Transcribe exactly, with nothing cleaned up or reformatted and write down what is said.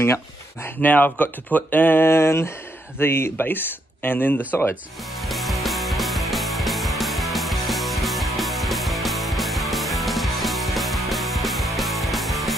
Up. Now I've got to put in the base and then the sides.